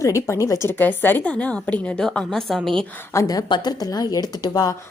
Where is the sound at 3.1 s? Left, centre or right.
Left.